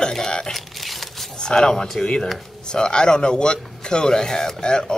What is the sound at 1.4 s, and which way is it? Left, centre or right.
Speech, left.